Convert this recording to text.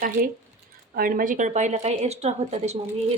आहे आणि माझ्याकडे पहिला काही एक्स्ट्रा होता, त्याच्यामुळे मी हे.